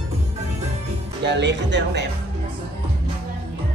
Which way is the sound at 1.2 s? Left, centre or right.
Right.